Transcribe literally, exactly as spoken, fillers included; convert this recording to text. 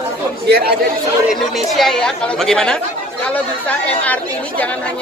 Biar ada di seluruh Indonesia ya. Kalau Bagaimana? Bisa, kalau bisa M R T ini jangan hanya